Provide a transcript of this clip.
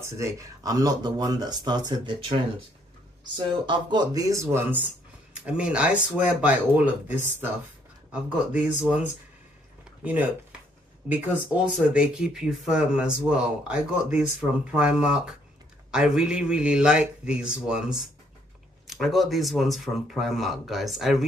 Today. I'm not the one that started the trend. So I've got these ones. I mean, I swear by all of this stuff. I've got these ones, you know, because also they keep you firm as well. I got these from Primark. I really, really like these ones. I got these ones from Primark, guys. I